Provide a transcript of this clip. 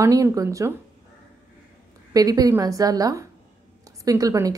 Onion கொஞ்சம், பெரி பெரி masala sprinkle பண்ணிக்கலாம்.